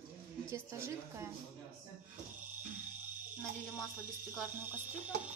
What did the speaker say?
Тесто жидкое. Налили масло в беспригарную кастрюлю.